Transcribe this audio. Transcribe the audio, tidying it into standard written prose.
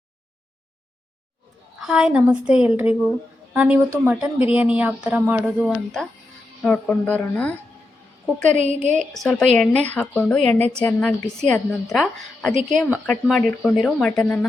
Hi, ನಮಸ್ತೆ ಎಲ್ರಿಗೂ. ನಾನಿವತ್ತು ಮಟನ್ ಬಿರಿಯಾನಿ ಯಾವ ಥರ ಮಾಡೋದು ಅಂತ ನೋಡ್ಕೊಂಡು ಬರೋಣ. ಕುಕ್ಕರಿಗೆ ಸ್ವಲ್ಪ ಎಣ್ಣೆ ಹಾಕ್ಕೊಂಡು ಎಣ್ಣೆ ಚೆನ್ನಾಗಿ ಬಿಸಿ ಆದ ನಂತರ ಅದಕ್ಕೆ ಕಟ್ ಮಾಡಿಟ್ಕೊಂಡಿರೋ ಮಟನನ್ನು.